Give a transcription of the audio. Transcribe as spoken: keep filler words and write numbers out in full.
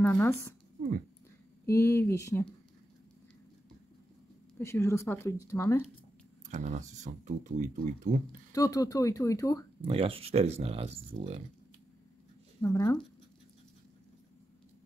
Ananas Hmm. i wiśnie. To się już rozpatruj, gdzie tu mamy. Ananasy są tu, tu i tu i tu. Tu, tu, tu i tu i tu. No ja aż cztery znalazłem. Dobra.